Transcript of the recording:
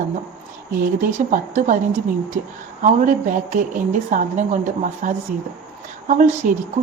തന്നു. ഏകദേശം 10-15 മിനിറ്റ് അവളുടെ ബാക്ക് എൻ്റെ സാധനം കൊണ്ട് മസാജ് ചെയ്തു. അവൾ ശരിക്കും.